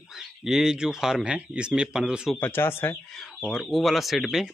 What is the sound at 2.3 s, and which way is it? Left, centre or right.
Speech, left.